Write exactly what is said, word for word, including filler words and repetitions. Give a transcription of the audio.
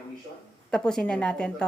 Tapusin na natin to.